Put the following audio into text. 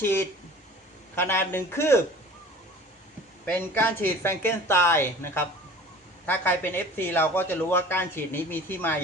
ฉีด ขนาด1คืบ เป็นก้านฉีดแฟรงเกนสไตน์นะครับ ถ้าใครเป็น FC เราก็จะรู้ว่าก้านฉีดนี้มีที่มา